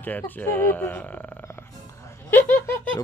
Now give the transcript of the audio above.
At ya.